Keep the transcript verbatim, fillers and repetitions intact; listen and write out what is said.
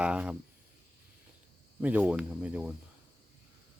ครับ ไม่โดนครับไม่โดน